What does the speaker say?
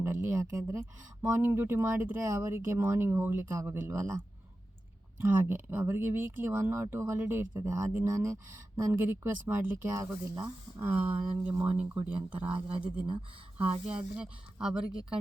ಯಾಕೆಂದರೆ morning duty ಮಾಡಿದರೆ ಅವರಿಗೆ ಮಾರ್ನಿಂಗ್ ಹೋಗಲಿಕ್ಕೆ ಆಗೋದಿಲ್ವಲ್ಲ. ಹಾಗೆ ಅವರಿಗೆ weekly 1 or 2 holiday ಇರ್ತದೆ. ಆ ದಿನವೇ ನನಗೆ ರಿಕ್ವೆಸ್ಟ್ ಮಾಡಲಿಕ್ಕೆ ಆಗೋದಿಲ್ಲ, ನನಗೆ ಮಾರ್ನಿಂಗ್ ಕೊಡಿ ಅಂತ ರಜೆ ದಿನ. ಹಾಗೆ ಆದರೆ ಅವರಿಗೆ.